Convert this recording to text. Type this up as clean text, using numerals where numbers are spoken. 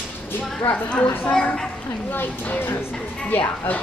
Right before summer? Like during school. Yeah, okay.